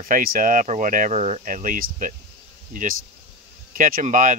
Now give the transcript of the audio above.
Face up or whatever, at least, but you just catch them by